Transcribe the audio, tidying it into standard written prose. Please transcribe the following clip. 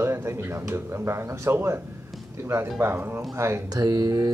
Tới anh thấy mình làm được, em ra nó xấu á, tiếng ra tiếng vào nó không hay. Thì.